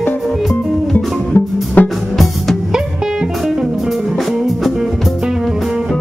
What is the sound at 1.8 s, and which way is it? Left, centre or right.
Music, left.